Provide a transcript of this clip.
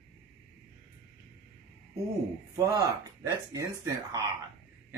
Ooh, fuck. That's instant hot.